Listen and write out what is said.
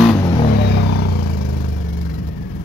(no speech)